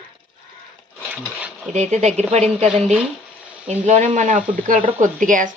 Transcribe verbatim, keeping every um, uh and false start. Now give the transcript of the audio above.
ఇదైతే దగ్గర పడింది కదండి. ఇందులోనే మన ఫుడ్ కలర్ కొద్దిగా.